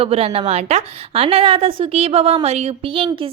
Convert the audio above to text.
అన్నమాట. అన్నదాత సుఖీభవ మరియు పిఎం.